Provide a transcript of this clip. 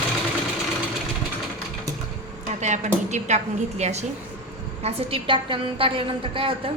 आता आपण ही टीप टाकून घेतली अशी. अशी टीप टाकल्यानंतर काय होतं?